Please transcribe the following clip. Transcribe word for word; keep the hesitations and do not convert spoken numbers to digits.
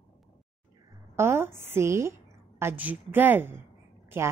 अ से अजगर। क्या?